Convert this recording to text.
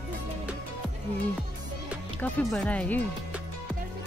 ये काफ़ी बड़ा है ये।